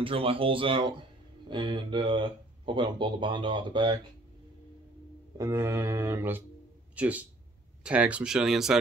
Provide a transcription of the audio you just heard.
Drill my holes out and hope I don't blow the Bondo out the back. And then I'm gonna just tag some shit on the inside.